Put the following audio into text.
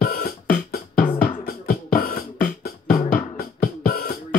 Subjects are all cellulose, directed and posed in a very